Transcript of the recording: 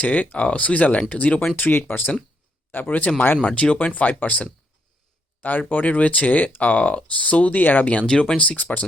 Switzerland 0.38%, তারপর রয়েছে Myanmar 0.5%, তারপরে রয়েছে সৌদি অ্যারাবিয়ান 0.6%।